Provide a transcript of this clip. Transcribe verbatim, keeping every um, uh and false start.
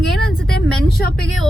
ಏನ್ ಅನ್ಸುತ್ತೆ, ಮೆನ್ ಶಾಪಿಗೆ.